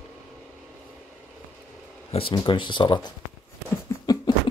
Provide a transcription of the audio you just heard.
Hai să mâncăm niște salată.